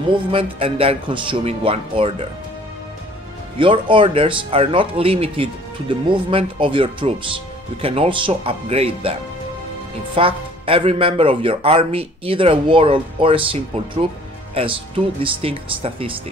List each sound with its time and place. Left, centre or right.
0.1 s speech: centre
3.5 s speech: centre
10.1 s speech: centre